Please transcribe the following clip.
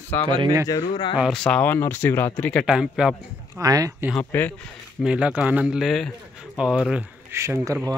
सावन में करेंगे। जरूर आए। और सावन और शिवरात्रि के टाइम पे आप आएँ, यहाँ पे मेला का आनंद ले और शंकर भगवान।